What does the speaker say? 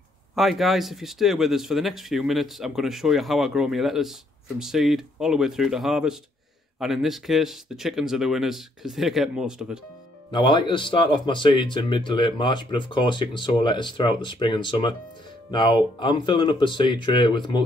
Hi guys, if you stay with us for the next few minutes, I'm going to show you how I grow my lettuce from seed all the way through to harvest. And in this case, the chickens are the winners because they get most of it. Now I like to start off my seeds in mid to late March, but of course you can sow lettuce throughout the spring and summer. Now I'm filling up a seed tray with